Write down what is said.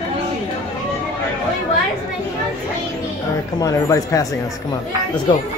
Wait, why is my hand tiny? All right, come on, everybody's passing us. Come on, let's go.